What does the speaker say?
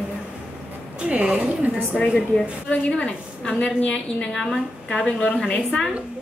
Ini kolega dia. Ulang ini mana? Ami na'in-rua nia inan-aman kaben loron hanesan.